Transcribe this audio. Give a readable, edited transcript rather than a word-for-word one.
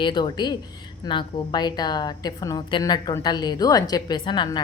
ఏదోటి నాకు బయట టిఫిను తిన్నట్టు లేదు అని చెప్పేసి అని అన్నాడు.